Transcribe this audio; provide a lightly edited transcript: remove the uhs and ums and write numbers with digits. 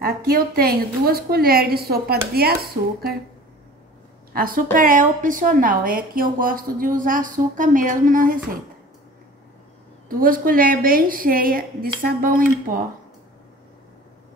Aqui eu tenho 2 colheres de sopa de açúcar. Açúcar é opcional, é que eu gosto de usar açúcar mesmo na receita. 2 colheres bem cheias de sabão em pó.